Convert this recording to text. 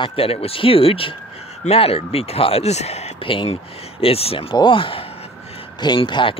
That it was huge mattered because ping is simple. Ping packet.